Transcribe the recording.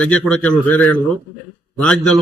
ಬಗ್ಗೆ ಕೂಡ ಕೆಲವರು ಬೇರೆ ಹೇಳಿದ್ರು. ರಾಜ್ಯದಲ್ಲಿ.